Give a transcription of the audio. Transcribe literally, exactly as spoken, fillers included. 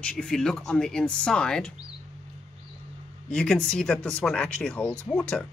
If you look on the inside, you can see that this one actually holds water.